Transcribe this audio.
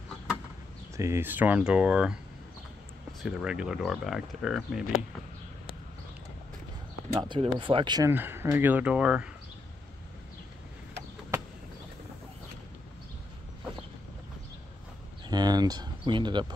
The storm door, see the regular door back there, maybe. Not through the reflection, regular door. And we ended up